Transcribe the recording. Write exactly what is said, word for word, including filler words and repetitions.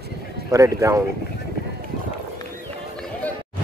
Parade ground.